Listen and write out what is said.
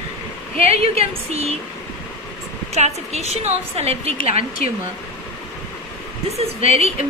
Here you can see classification of salivary gland tumor. This is very